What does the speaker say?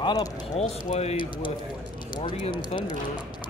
Got a Pulse Wave with Guardian Thunderer.